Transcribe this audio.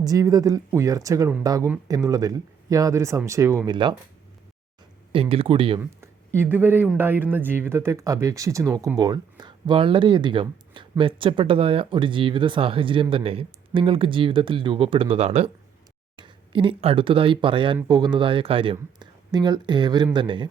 ജീവിതത്തിൽ ഉയർച്ചകൾ ഉണ്ടാകും എന്നുള്ളതിൽ യാതൊരു സംശയവുമില്ല. എങ്കിൽ കൂടിയും ഇതുവരെ ഉണ്ടായിരുന്ന ജീവിതത്തെ അപേക്ഷിച്ച് നോക്കുമ്പോൾ വളരെയധികം മെച്ചപ്പെട്ടതായ ഒരു ജീവിത സാഹചര്യം തന്നെ നിങ്ങൾക്ക് ജീവിതത്തിൽ രൂപപ്പെടുന്നതാണ്. ഇനി അടുത്തതായി പറയാൻ പോകുന്നതായ കാര്യം, നിങ്ങൾ ഏവരും തന്നെ.